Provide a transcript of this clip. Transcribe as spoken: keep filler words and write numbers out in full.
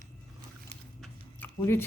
우리.